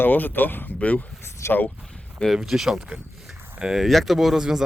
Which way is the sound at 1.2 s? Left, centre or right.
Left.